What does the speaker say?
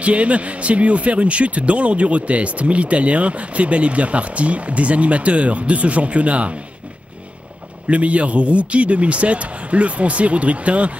5e, s'est lui offert une chute dans l'endurotest. Mais l'Italien fait bel et bien partie des animateurs de ce championnat. Le meilleur rookie 2007, le Français Rodrigue Tin,